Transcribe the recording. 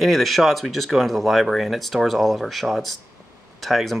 Any of the shots, we just go into the library and it stores all of our shots, tags them.